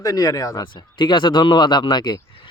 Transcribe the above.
নিয়ে নেওয়া যাবে। আচ্ছা, ঠিক আছে, ধন্যবাদ আপনাকে।